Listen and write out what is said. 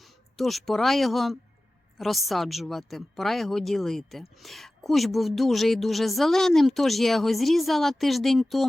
Тож пора його розсаджувати, пора його ділити. Кущ був дуже і дуже зеленим, тож я його зрізала тиждень тому.